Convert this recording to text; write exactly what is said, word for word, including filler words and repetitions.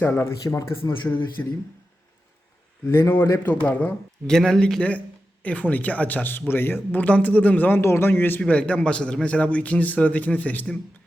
Bilgisayarlardaki markasını da şöyle göstereyim. Lenovo laptoplarda genellikle F on iki açar burayı. Buradan tıkladığım zaman doğrudan U S B bellekten başlatır. Mesela bu ikinci sıradakini seçtim.